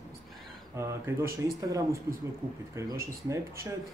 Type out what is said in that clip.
Kad je došao Instagram, uspjeli su ga kupiti. Kad je došao Snapchat,